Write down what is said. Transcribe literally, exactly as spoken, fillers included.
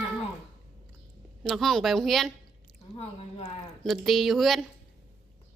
ห้อง นักห้องไปโรงเรียน ห้องกันว่า ดนตรีอยู่เพื่อน